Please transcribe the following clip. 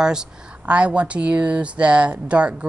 I want to use the dark